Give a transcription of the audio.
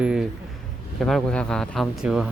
개발고사가 다음 주.